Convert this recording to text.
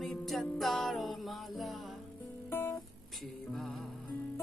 ပြတ်သားတော့မလားဖြေပါ။